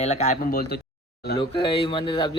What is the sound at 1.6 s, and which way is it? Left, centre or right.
Speech, centre.